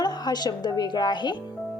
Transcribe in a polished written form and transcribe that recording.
हा शब्द वेगळा आहे.